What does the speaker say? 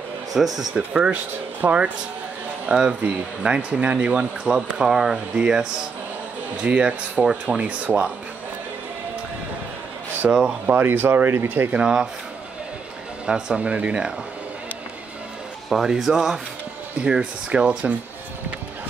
So this is the first part of the 1991 Club Car DS GX420 swap. So body's already be taken off. That's what I'm gonna do now. Body's off. Here's the skeleton.